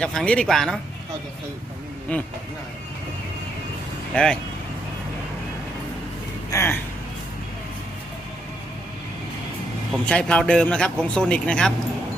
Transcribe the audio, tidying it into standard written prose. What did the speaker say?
จากฝั่งนี้ดีกว่าเนาะ เข้าจะซื้อฝั่งนี้มันง่าย เลย ผมใช้เพลาเดิมนะครับของโซนิกนะครับ